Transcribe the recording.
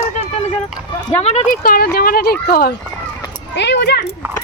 চলো চলো, জামাটা ঠিক কর, জামাটা ঠিক কর। এই উজান।